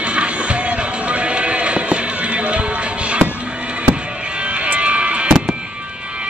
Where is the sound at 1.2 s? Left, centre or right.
Right.